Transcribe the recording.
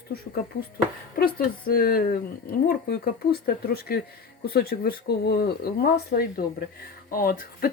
Тушу капусту. Просто з морквою капуста, трошки кусочок вершкового масла і добре. От.